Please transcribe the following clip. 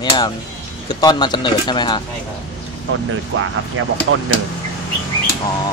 เนี่ยคือต้นมันจะหนืดใช่ไหมฮะ ใช่ครับ ต้นหนืดกว่าครับเฮียบอกต้นหนืด อ๋อ